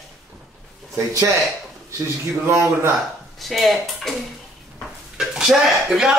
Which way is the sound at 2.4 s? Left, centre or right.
Right.